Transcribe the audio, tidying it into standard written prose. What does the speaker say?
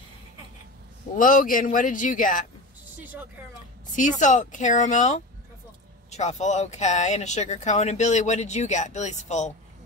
Logan, what did you get? Sea salt caramel. Sea salt caramel. Truffle. Truffle, okay. And a sugar cone. And Billy, what did you get? Billy's full.